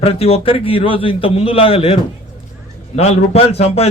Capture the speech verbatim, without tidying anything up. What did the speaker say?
ప్రతి ఒక్కరికి ఈరోజు ఇంత ముందులాగా లేరు. నాలుగు రూపాయలు సంపాదించ.